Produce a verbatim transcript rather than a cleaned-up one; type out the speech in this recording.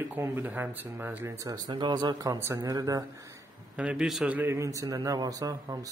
Kombi də həmçinin mənzilin içərisində qalacaq, kondisioneri də. Yəni bir sözlə evin içində nə varsa hamısı.